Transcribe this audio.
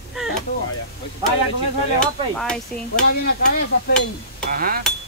Vaya, con eso le va, Pey. Ay, sí. Buena bien la cabeza, Pey. Ajá.